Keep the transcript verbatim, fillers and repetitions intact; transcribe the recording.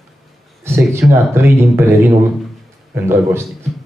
Secțiunea trei din Pelerinul Îndrăgostit.